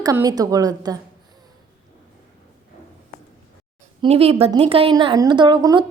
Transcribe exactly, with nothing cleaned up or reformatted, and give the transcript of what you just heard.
ಕಮ್ಮಿ ತಗೊಳುತ್ತೆ. ನೀವು ಈ ಬದ್ನಿಕಾಯಿನ ಅನ್ನದೊಳಗೂ.